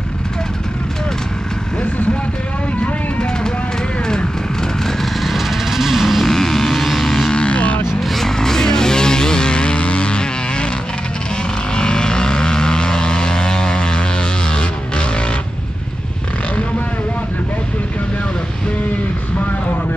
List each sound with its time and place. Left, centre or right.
5.2 s music: centre
6.2 s vehicle: centre
7.3 s vehicle: left
8.0 s music: centre
8.4 s vehicle: centre
11.7 s vehicle: centre
14.5 s music: left